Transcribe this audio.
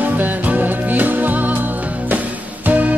I love you more.